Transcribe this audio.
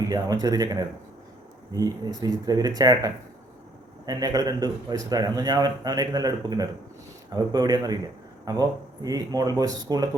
അവൻ ചെറിയ ചെക്കനായിരുന്നു. ഈ ശ്രീജിത്ത് രവിയുടെ ചേട്ടൻ എന്നേക്കാൾ 2 വയസ്സ് താഴെ. അന്ന് ഞാൻ അവനായിട്ട് നല്ല അടുപ്പൊക്കെ ഉണ്ടായിരുന്നു. അവൻ ഇപ്പോൾ എവിടെയാണെന്നറിയില്ല. അപ്പോൾ ഈ മോഡൽ ബോയ്സ് സ്കൂളിന്റെ.